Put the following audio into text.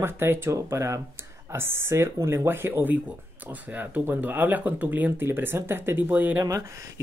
Está hecho para hacer un lenguaje ubicuo. O sea, tú cuando hablas con tu cliente y le presentas este tipo de diagrama y